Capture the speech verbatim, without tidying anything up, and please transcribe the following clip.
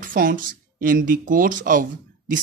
Found in the course of the.